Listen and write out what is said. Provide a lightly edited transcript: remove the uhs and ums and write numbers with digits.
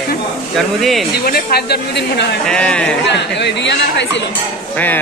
জন্মদিন, জীবনের ফার্স্ট জন্মদিন মনে হয়। হ্যাঁ, ওই রিয়ানার খাইছিল। হ্যাঁ।